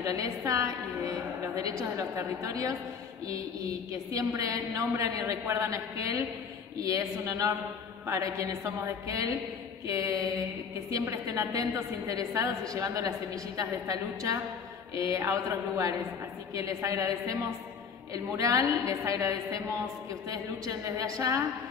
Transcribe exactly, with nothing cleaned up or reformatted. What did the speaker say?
Naturaleza y de los derechos de los territorios y, y que siempre nombran y recuerdan a Esquel, y es un honor para quienes somos de Esquel que, que siempre estén atentos, interesados y llevando las semillitas de esta lucha eh, a otros lugares. Así que les agradecemos el mural, les agradecemos que ustedes luchen desde allá.